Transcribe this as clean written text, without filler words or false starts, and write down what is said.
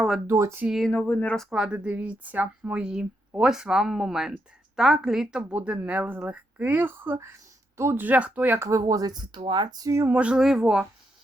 До цієї новини розклади дивіться мої. Ось вам момент. Так, літо буде не з легких. Тут вже хто як вивозить ситуацію. Можливо,